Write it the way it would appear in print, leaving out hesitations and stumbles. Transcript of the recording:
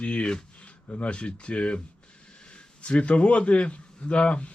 І, значить, цвітоводи, да.